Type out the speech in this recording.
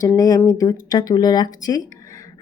জন্যই আমি দুধটা তুলে রাখছি।